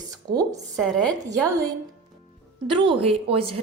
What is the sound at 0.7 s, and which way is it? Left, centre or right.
Speech, centre.